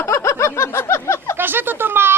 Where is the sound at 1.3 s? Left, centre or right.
Right.